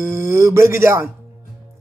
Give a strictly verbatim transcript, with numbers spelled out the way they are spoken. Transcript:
Break it down.